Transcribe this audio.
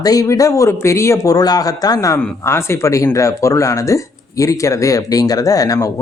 அதை விட ஒரு பெரிய பொருளாகத்தான் நாம் ஆசைப்படுகின்ற பொருளானது இருக்கிறது அப்படிங்கிறத நம்ம.